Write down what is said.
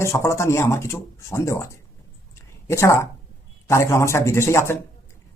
সফলতা নিয়ে আমার কিছু সন্দেহ আছে। এছাড়া তারেক রহমান সাহেব বিদেশেই আছেন।